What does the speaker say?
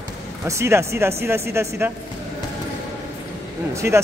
सिधा सिधा सिधा सिधा सिधा। सिधा।